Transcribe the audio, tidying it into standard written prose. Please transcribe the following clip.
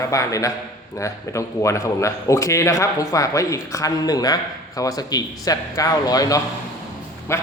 น้าบ้านเลยนะนะไม่ต้องกลัวนะครับผมนะ โอเคนะครับ ผมฝากไว้อีกคันหนึ่งนะคาวาซากิ Z900 เนาะ มา